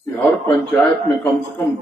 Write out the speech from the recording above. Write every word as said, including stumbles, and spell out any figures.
कि हर पंचायत में कम से कम।